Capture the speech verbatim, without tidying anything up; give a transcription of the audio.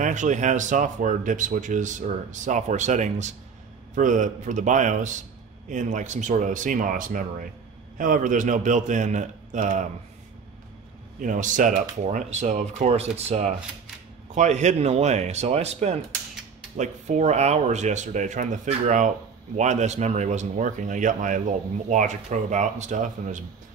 Actually has software dip switches or software settings for the for the BIOS in like some sort of C M O S memory. However, there's no built-in um, you know, setup for it, so of course it's uh, quite hidden away. So I spent like four hours yesterday trying to figure out why this memory wasn't working. I got my little logic probe out and stuff, and was